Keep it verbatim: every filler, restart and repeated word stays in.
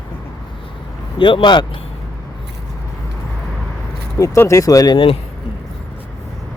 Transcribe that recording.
เยอะมาก มีต้นสวยๆเลยนะนี่